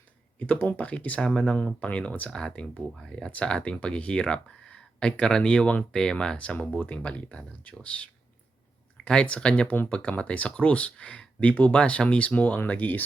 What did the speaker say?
Ito pong pakikisama ng Panginoon sa ating buhay at sa ating paghihirap ay karaniwang tema sa mabuting balita ng Diyos. Kahit sa kanya pong pagkamatay sa krus, di po ba siya mismo ang nag-iisa